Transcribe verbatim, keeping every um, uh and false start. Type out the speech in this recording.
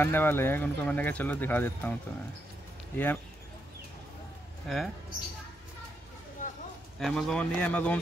जानने वाले हैं उनको मैंने कहा चलो दिखा देता हूँ तुम्हें। ये है अमेज़ोन, ये अमेज़ोन।